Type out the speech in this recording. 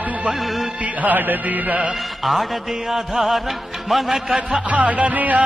వంటి ఆడదిరా, ఆడదే ఆధారం మన కథ ఆడనే.